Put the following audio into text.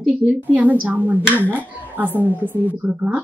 ஹெல்த்தியான ஜாம் வந்து நம்ம பசங்களுக்கு செய்து கொடுக்கலாம்.